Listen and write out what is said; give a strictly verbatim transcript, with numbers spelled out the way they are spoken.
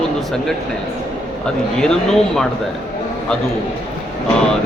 ಒಂದು ಸಂಘಟನೆ ಅದು ಏನನ್ನೂ ಮಾಡದೆ ಅದು.